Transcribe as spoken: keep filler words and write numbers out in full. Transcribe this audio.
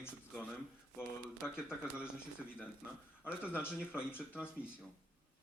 Przed zgonem, bo takie, taka zależność jest ewidentna, ale to znaczy, że nie chroni przed transmisją.